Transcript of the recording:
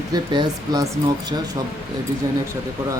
প্যাচ plus নকশা সব design একসাথে করা।